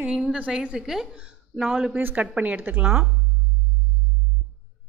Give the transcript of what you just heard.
இந்த சைஸுக்கு 4 piece cut பண்ணி எடுத்துக்கலாம்.